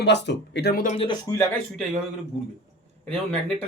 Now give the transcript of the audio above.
বাস্তব। এটার মধ্যে আমি যেটা সুই লাগাই, সুইটা এইভাবে করে ঘুরবে। এটা যেমন ম্যাগনেটটা।